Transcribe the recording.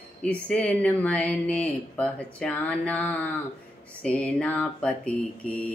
इसे न मैंने पहचाना सेनापति की।